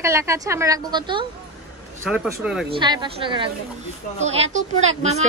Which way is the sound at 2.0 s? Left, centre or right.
Centre.